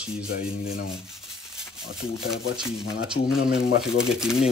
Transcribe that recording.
Cheese a in deh now. A two type of cheese, man. A true mi nuh memba fi go get di milk.